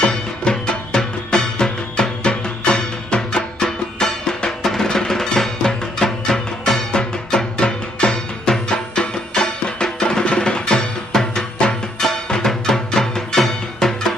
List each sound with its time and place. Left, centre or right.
0.0 s music: left